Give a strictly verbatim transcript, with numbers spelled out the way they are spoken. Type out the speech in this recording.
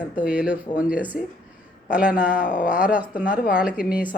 గారితో ఏలూరు ఫోన్ చేసి పలానా వారు వస్తున్నారు, వాళ్ళకి మీ.